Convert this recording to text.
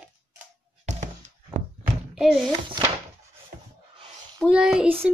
Evet. Buraya isim.